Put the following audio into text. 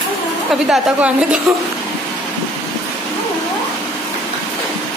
अभी दाता को आने दो।